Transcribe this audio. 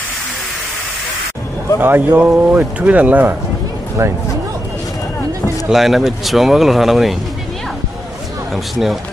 आयौ, एथ' गोजान लामा लाइना बेसेबांबा गोलाव थांनांगौ नै थांफिननायाव।